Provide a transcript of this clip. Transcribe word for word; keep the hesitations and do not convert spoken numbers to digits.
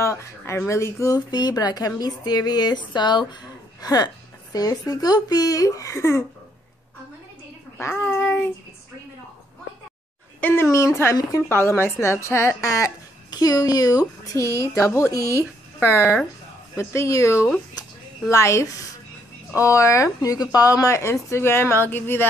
I'm really goofy, but I can be serious, so seriously goofy. Bye. In the meantime, you can follow my Snapchat at Q U T E E Fur with the U Life, or you can follow my Instagram. I'll give you that.